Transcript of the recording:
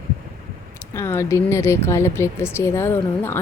Dinner, காலைல breakfast ஏதாவது ஒன்று வந்து.